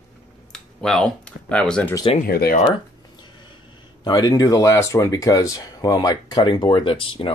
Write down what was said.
Well, that was interesting. Here they are. Now, I didn't do the last one because, well, my cutting board that's,